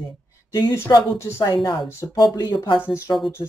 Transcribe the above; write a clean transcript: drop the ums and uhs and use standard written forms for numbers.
Do you struggle to say no? So probably your person struggled to